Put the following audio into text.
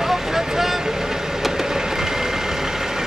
Aufsetzen!